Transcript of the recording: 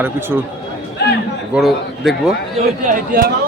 আরো কিছু গরু দেখবো।